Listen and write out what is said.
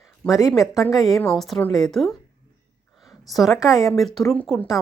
మరీ మెత్తంగా ఏం అవసరం లేదు. సొరకాయ మీరు తురుముకుంటా.